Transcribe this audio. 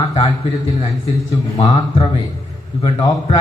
താല്പര്യത്തിനനുസരിച്ച് മാത്രമേ ഇപ്പം ഡോക്ടർ.